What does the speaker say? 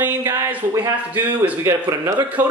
Guys, what we have to do is we got to put another coat